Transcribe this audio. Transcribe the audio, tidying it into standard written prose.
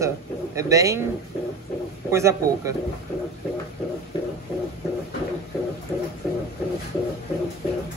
É bem coisa pouca.